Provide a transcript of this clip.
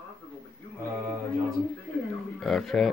Johnson. Okay.